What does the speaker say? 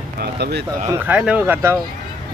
हाँ, तभी तो। तुम खाए लो, खाता हो।